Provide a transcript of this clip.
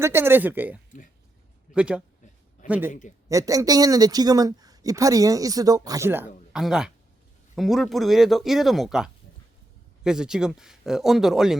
땡글땡글했을 거예요. 그렇죠? 근데 예, 땡땡 했는데 지금은 이파리 영 있어도 과실 안 가. 물을 뿌리고 이래도 못 가. 그래서 지금 온도를 올리면.